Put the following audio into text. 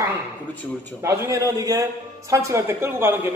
그렇죠, 그렇죠. 나중에는 이게 산책할 때 끌고 가는 게.